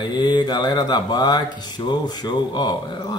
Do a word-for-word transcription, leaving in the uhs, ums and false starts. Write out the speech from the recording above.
Aí, galera da bike, show, show. Ó, é uma